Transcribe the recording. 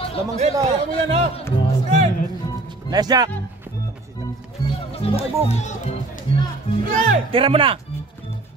Lamang sila. Nice, Jack. Tira mo na.